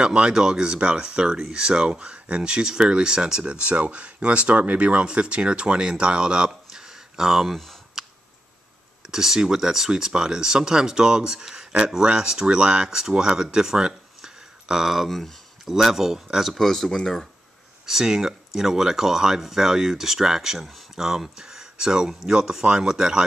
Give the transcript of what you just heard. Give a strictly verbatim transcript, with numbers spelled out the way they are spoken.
My dog is about a thirty, so, and she's fairly sensitive. So you wanna start maybe around fifteen or twenty and dial it up um, to see what that sweet spot is. Sometimes dogs at rest, relaxed, will have a different um, level as opposed to when they're seeing, you know, what I call a high value distraction. Um, so you'll have to find what that high